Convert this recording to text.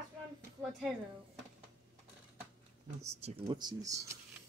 Last one, Flotato. Let's take a look-sees.